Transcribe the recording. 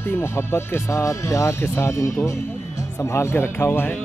मोहब्बत के साथ, प्यार के साथ इनको संभाल के रखा हुआ है।